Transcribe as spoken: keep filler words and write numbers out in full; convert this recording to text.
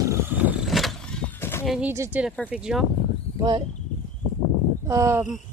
And he just did a perfect jump, but um.